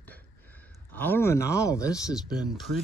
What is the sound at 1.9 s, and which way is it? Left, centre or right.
Speech, centre.